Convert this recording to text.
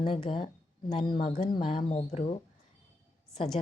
ನನಗೆ ನನ್ನ ಮಗನ ಮ್ಯಾಮ್ ಒಬ್ಬರು.